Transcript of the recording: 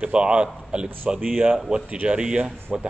القطاعات الاقتصادية والتجارية.